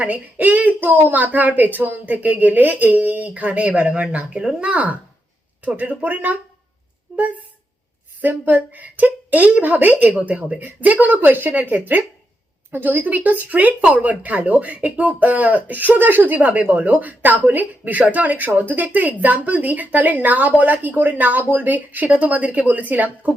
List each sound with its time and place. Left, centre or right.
0.0 s speech: right
8.2 s speech: right